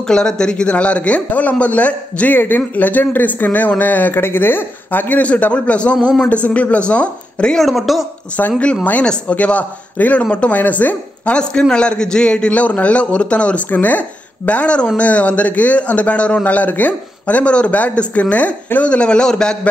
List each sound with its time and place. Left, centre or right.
0.0 s a man's voice: centre
2.3 s a man's voice: left
7.5 s speech: centre
8.4 s speech: left
9.0 s a man's voice: left
10.6 s a woman's voice: left
11.7 s a man's voice: centre